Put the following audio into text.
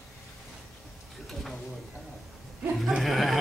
Good thing I wasn't high.